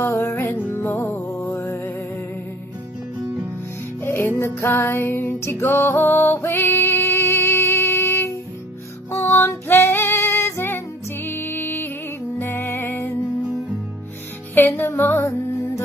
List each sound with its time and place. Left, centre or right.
0.0 s music: left
1.4 s music: left
4.0 s music: left
9.7 s female singing: left
12.4 s music: left
14.7 s music: left